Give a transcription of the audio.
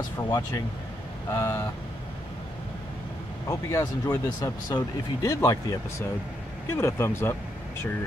For watching. I hope you guys enjoyed this episode. If you did like the episode, give it a thumbs up. Show your